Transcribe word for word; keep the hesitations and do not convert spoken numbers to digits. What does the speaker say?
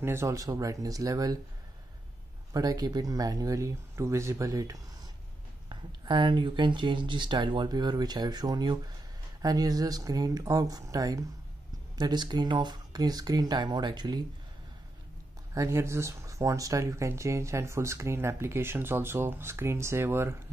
Also brightness level, but I keep it manually to visible it. And you can change the style wallpaper which I have shown you. And here's the screen off time, that is screen off screen, screen timeout actually. And here's this font style you can change, and full screen applications also, screensaver.